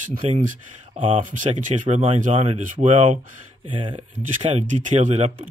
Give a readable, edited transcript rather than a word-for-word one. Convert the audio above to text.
And things from Second Chance Redlines on it as well, and just kind of detailed it up.